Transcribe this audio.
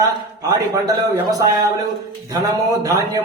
పాడి పంటలు, వ్యవసాయాలు, ధనము, ధాన్యము.